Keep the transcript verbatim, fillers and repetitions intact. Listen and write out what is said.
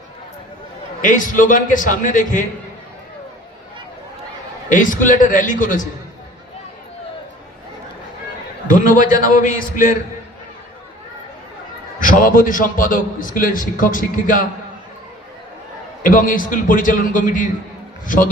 এই স্লোগানকে সামনে রেখে এই স্কুলে একটা র্যালি করেছে। ধন্যবাদ জানাবো আমি স্কুলের সভাপতি, সম্পাদক, স্কুলের শিক্ষক শিক্ষিকা এবং এই স্কুল পরিচালন কমিটির সদস্য।